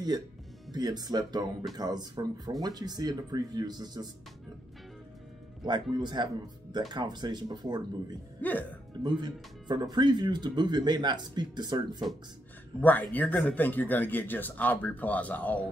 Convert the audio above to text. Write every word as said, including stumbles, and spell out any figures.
It being slept on because from, from what you see in the previews, it's just like we was having that conversation before the movie. Yeah. The movie, from the previews, the movie may not speak to certain folks. Right. You're gonna think you're gonna get just Aubrey Plaza all